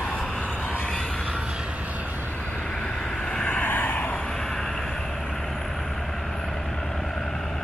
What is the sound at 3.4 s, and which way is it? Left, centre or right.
Vehicle, left.